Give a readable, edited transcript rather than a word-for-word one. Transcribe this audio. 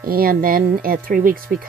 And then at 3 weeks, we